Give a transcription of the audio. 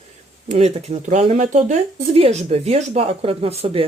Takie naturalne metody. Z wierzby. Wierzba akurat ma w sobie